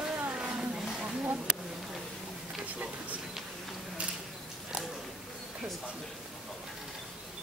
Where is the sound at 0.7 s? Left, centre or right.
Centre.